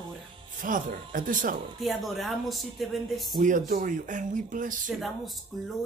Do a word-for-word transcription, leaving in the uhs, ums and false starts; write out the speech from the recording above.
Father, at this hour, te adoramos y te bendecimos. We adore you and we bless you. Te damos gloria.